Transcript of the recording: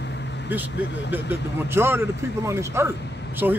The majority of the people on this earth. So